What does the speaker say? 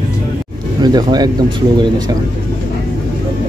ওই দেখো একদম স্লো করে দিছে এখন।